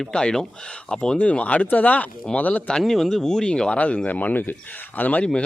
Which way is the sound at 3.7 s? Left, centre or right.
Left.